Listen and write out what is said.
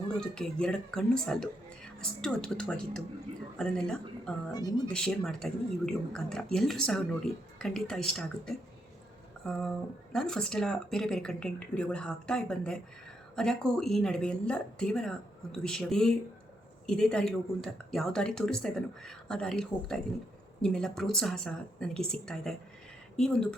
ನೋಡೋದಕ್ಕೆ ಎರಡು ಕಣ್ಣು ಸಾಲದು, ಅಷ್ಟು ಅದ್ಭುತವಾಗಿತ್ತು. ಅದನ್ನೆಲ್ಲ ನಿಮ್ಮ ಮುಂದೆ ಶೇರ್ ಮಾಡ್ತಾ ಇದ್ದೀನಿ ಈ ವಿಡಿಯೋ ಮುಖಾಂತರ. ಎಲ್ಲರೂ ಸಹ ನೋಡಿ, ಖಂಡಿತ ಇಷ್ಟ ಆಗುತ್ತೆ. ನಾನು ಫಸ್ಟೆಲ್ಲ ಬೇರೆ ಬೇರೆ ಕಂಟೆಂಟ್ ವಿಡಿಯೋಗಳು ಹಾಕ್ತಾ ಬಂದೆ. ಅದ್ಯಾಕೋ ಈ ನಡುವೆ ಎಲ್ಲ ದೇವರ ಒಂದು ವಿಷಯ, ಇದೇ ದಾರಿಲಿ ಹೋಗು ಅಂತ ಯಾವ ದಾರಿ ತೋರಿಸ್ತಾ ಇದ್ದಾನೋ ಆ ದಾರಿಲಿ ಹೋಗ್ತಾ ಇದ್ದೀನಿ. ನಿಮ್ಮೆಲ್ಲ ಪ್ರೋತ್ಸಾಹ ಸಹ ನನಗೆ ಸಿಗ್ತಾ ಇದೆ. ಈ ಒಂದು.